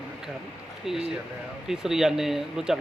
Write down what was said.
ครับพี่ เกษียณแล้ว พี่สุริยันเนี่ยรู้จัก